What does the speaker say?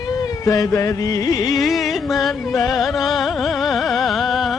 ததரி Nandana.